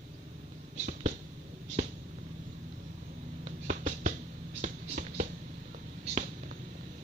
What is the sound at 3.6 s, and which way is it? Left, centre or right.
Music, right.